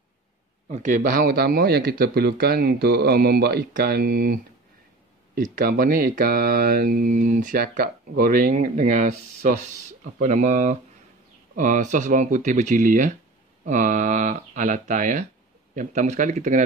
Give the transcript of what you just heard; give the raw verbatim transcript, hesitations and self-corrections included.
Okey, bahan utama yang kita perlukan untuk uh, membuat ikan ikan apa ni, ikan siakap goreng dengan sos apa nama uh, sos bawang putih bercili ya, uh, ala Thai ya. Yang pertama sekali kita kena